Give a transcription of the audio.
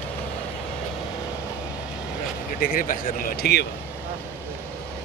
देखेरै पास गर्नुभयो, ठिकै भयो।